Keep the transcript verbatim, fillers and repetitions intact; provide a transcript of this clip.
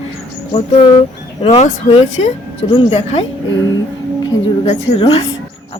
কত রস হয়েছে চলুন দেখাই এই খেজুর গাছের রস।